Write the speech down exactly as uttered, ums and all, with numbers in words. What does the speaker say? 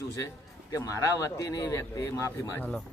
છે કે મારા વતીની વ્યક્તિએ માફી માંગી.